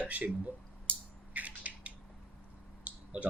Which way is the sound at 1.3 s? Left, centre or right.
Right.